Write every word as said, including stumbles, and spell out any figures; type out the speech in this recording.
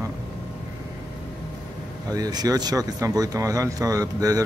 A dieciocho, aquí está un poquito más alto, debe ser.